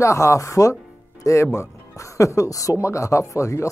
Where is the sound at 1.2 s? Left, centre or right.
Left.